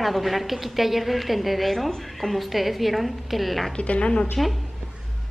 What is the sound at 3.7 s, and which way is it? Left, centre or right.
Speech, left.